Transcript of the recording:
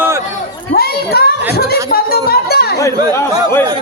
Welcome Sudip Bandyopadhyay.